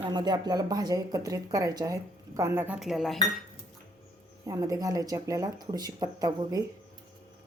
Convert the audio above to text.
यामध्ये आपल्याला भाज्या एकत्रित करायच्या आहेत. कांदा घातलेला आहे. यामध्ये घालायची आपल्याला थोडीशी पत्तागोबी.